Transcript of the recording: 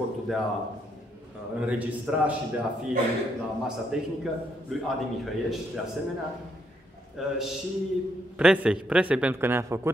De a înregistra și de a fi la masa tehnică, lui Adi Mihăieș, de asemenea, și presei pentru că ne-a făcut.